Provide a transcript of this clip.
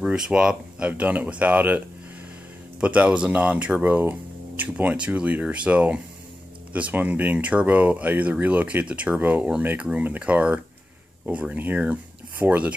Swap. I've done it without it, but that was a non-turbo 2.2 liter. So this one being turbo, I either relocate the turbo or make room in the car over in here for the